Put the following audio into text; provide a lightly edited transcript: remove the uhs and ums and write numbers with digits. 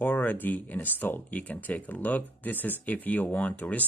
already installed. You can take a look. This is if you want to